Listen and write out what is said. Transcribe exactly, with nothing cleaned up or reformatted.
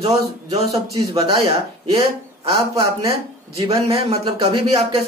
जो जो सब चीज बताया ये आप अपने जीवन में मतलब कभी भी आपके।